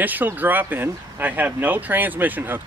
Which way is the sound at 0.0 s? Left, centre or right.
Right.